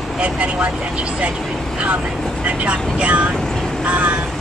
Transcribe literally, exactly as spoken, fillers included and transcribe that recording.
If anyone's interested, you can come and, and track me down. Um,